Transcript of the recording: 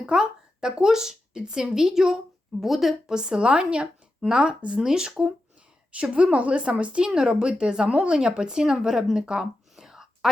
Також під цим відео буде посилання на знижку, щоб ви могли самостійно робити замовлення по цінам виробника.